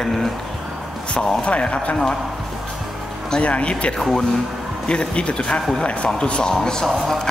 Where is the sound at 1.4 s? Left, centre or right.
Left.